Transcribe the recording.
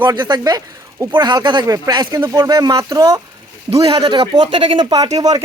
Gorgeous থাকবে, উপরে হালকা থাকবে। প্রাইস কিন্তু পড়বে মাত্র 2000 টাকা। প্রত্যেকটা কিন্তু পার্টি ওয়ার্ক।